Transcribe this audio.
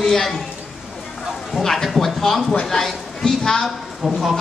รียน ผมอาจจะปวดท้องปวดอะไรพี่ครับผมขอ